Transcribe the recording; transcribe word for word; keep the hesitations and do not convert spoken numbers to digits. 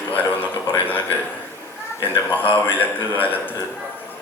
കാലം എന്നൊക്കെ പറയുന്നതൊക്കെ എന്റെ മഹാവിലക്ക് കാലത്ത്.